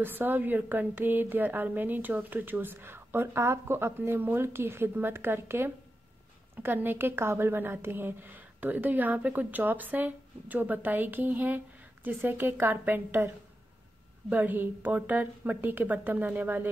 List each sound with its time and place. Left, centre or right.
0.0 s a woman's voice: right
14.3 s a woman's voice: right